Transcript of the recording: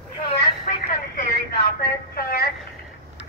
Chance, please come to Sherry's office. Chance.